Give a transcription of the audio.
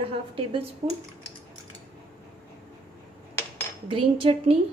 Half tablespoon. Green chutney.